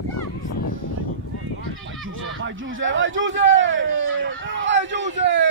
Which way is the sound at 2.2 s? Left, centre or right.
Right.